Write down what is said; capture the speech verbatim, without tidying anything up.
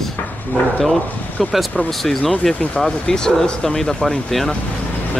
Então, o que eu peço pra vocês, não vir aqui em casa. Tem esse lance também da quarentena, né?